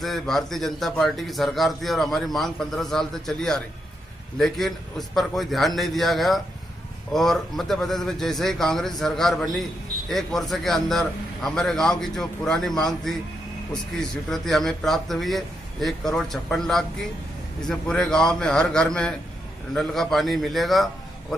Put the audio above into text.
Bharatiya Janata party की सरकार थी और हमारी मांग 15 साल से चली आ रही, लेकिन उस पर कोई ध्यान नहीं दिया गया। और मध्य प्रदेश में जैसे ही कांग्रेस सरकार बनी, एक वर्ष के अंदर हमारे गांव की जो पुरानी मांग थी उसकी स्वीकृति हमें प्राप्त हुई है 1 करोड़ 56 लाख की। इसमें पूरे गांव में हर घर में नल का पानी मिलेगा। और।